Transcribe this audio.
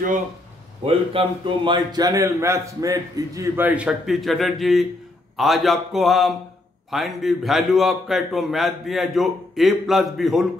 Welcome to my channel Maths Made Easy by Shakti Chatterjee. आज आपको हम find the value of का एक मैथ दिया जो a plus B whole।